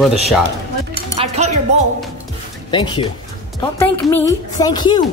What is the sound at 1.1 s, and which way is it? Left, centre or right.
Speech, centre.